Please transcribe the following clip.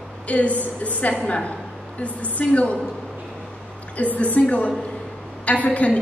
Is SATMA, is the single African